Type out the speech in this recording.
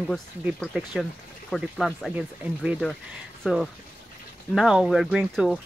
Fungus give protection for the plants against invader. So now we're going to